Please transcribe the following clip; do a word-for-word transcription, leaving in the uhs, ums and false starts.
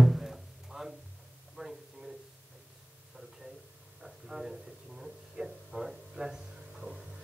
I'm running fifteen minutes late. Is that okay? That's Be here in fifteen minutes? Yeah. All right. Bless. Cool.